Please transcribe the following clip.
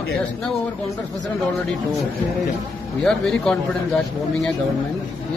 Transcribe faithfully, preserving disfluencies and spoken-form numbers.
Just now our Congress President already told, we are very confident that forming a government.